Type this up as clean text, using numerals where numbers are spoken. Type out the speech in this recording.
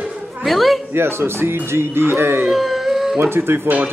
Really? Yeah, so CGDA 1 2 3 4 1 2.